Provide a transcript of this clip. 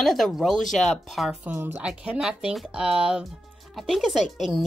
One of the Roja parfums, I cannot think of, I think it's a